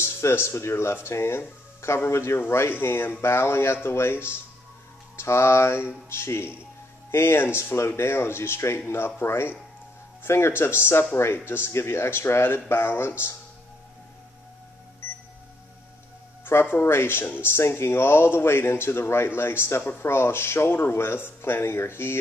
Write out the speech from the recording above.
Fist with your left hand. Cover with your right hand, bowing at the waist. Tai Chi. Hands flow down as you straighten upright. Fingertips separate just to give you extra added balance. Preparation, sinking all the weight into the right leg. Step across shoulder width, planting your heel.